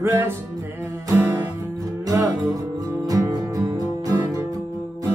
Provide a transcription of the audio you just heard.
Resonant. Oh.